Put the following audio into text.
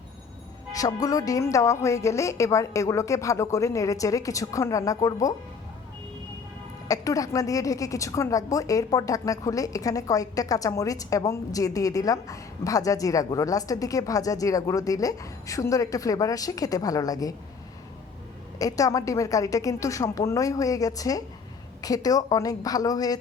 সবগুলো ডিম দেওয়া হয়ে গেলে এবার এগুলোকে ভালো করে নেড়ে চেড়ে কিছুক্ষণ রান্না করব। একটু ঢাকনা দিয়ে ঢেকে কিছুক্ষণ রাখবো। এরপর ঢাকনা খুলে এখানে কয়েকটা কাঁচামরিচ এবং যে দিয়ে দিলাম ভাজা জিরা গুঁড়ো। লাস্টের দিকে ভাজা জিরা গুঁড়ো দিলে সুন্দর একটা ফ্লেভার আসে, খেতে ভালো লাগে। এই তো আমার ডিমের কারিটা কিন্তু সম্পূর্ণই হয়ে গেছে, খেতেও অনেক ভালো হয়েছে।